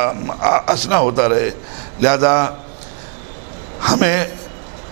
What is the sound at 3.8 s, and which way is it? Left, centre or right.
Speech, centre.